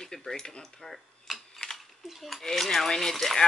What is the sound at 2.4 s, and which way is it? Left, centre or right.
Speech, centre.